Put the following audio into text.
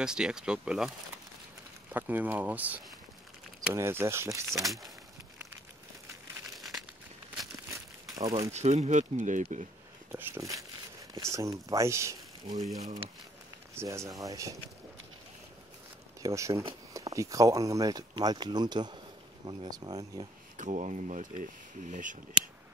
Ist die Explode-Böller. Packen wir mal aus. Sollen ja sehr schlecht sein. Aber ein schönen Hirtenlabel. Das stimmt. Extrem weich. Oh ja. Sehr, sehr weich. Hier auch schön die grau angemalte Lunte. Machen wir erstmal ein hier. Grau angemalt, ey. Lächerlich.